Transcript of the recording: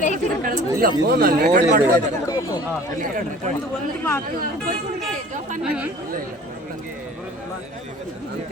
ಇಲ್ಲ, ಫೋನ್. ಒಂದು ಮಾತು.